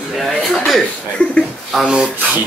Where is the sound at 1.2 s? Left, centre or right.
Left.